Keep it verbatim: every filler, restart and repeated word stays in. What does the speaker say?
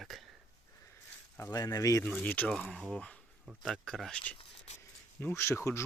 Але не видно нічого. О, отак краще. Ну, ще ходжу.